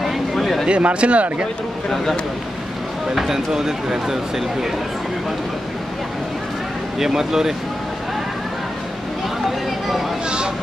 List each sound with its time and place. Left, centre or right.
0.0 s a sound: centre
0.7 s speech: right
3.2 s speech: centre
7.0 s speech: centre